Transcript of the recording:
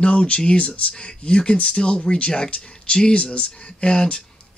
Know Jesus. You can still reject Jesus. And